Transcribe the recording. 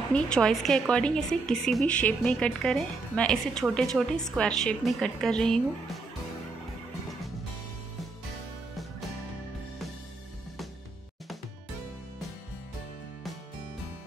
अपनी चॉइस के अकॉर्डिंग इसे किसी भी शेप में कट करें। मैं इसे छोटे छोटे स्क्वायर शेप में कट कर रही हूँ।